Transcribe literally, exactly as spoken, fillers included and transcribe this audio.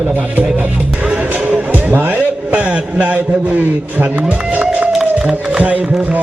รางวัลให้กับ หมายเลขแปดนายทวีขัน ชัยภูท